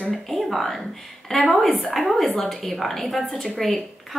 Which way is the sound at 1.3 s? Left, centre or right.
Centre.